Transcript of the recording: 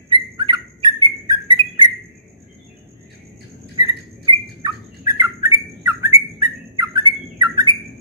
(no speech)